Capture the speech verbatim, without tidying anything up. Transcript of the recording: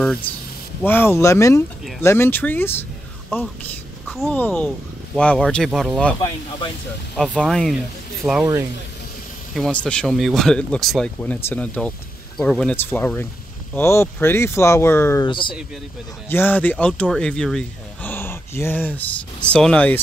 Birds. Wow, lemon? Yeah. Lemon trees? Oh, cool. Wow, R J bought a lot. A vine, a vine, sir. A vine, yeah. Flowering. He wants to show me what it looks like when it's an adult or when it's flowering. Oh, pretty flowers. Sa aviary pwede kaya? Yeah, the outdoor aviary. Yeah. Yes. So nice.